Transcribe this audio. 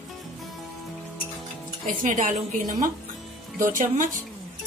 इसमें डालूंगी नमक 2 चम्मच।